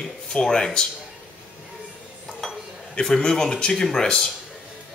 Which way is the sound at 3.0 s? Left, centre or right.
Centre.